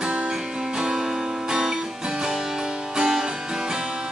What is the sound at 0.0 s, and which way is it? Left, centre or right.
Music, right.